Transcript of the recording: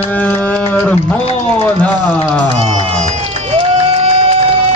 Hermona.